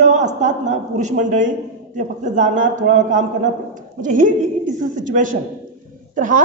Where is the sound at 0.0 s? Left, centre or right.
Right.